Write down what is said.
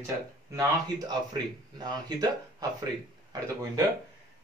നാഹിദ് അഫ്രീൻ. നാഹിദ് അഫ്രീൻ. അടുത്ത പോയിന്റ്.